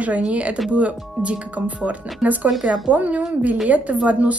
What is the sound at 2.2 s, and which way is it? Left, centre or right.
Speech, right.